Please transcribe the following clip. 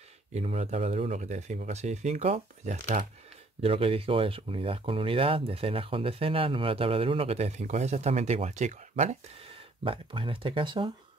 Y número de tabla del 1 que te dé 5 casi 5, pues ya está. Yo lo que digo es unidad con unidad, decenas con decenas, número de tabla del 1 que te dé 5. Es exactamente igual, chicos, ¿vale? Vale, pues en este caso.